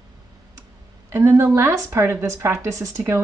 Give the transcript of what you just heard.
And then the last part of this practice is to go